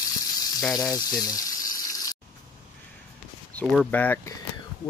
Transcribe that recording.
Badass dinner. So we're back.